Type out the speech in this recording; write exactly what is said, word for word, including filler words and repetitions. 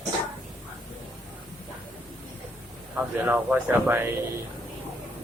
ครับเดี๋ยวเราก็จะไป